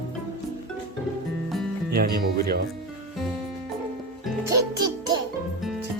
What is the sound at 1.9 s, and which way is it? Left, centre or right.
Music, right.